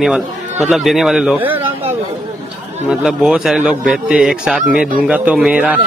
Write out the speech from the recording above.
मतलब देने वाले लोग, मतलब बहुत सारे लोग बैठते हैं एक साथ। मैं दूंगा तो मेरा।